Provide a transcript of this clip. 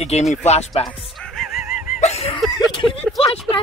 It gave me flashbacks. It gave me flashbacks.